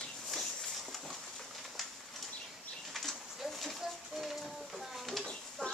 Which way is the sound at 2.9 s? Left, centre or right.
Centre.